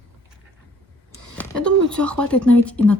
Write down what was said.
Я думаю, цього хватить навіть і на.